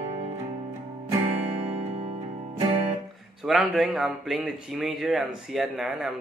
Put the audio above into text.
So what I'm doing, I'm playing the G major and the C add 9. I'm